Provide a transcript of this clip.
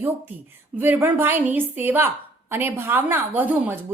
સહયોગથી વીરભણભાઈની સેવા અને ભાવના વધુ મજબૂત.